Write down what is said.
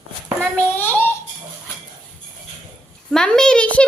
Mummy. Mummy, Rishi.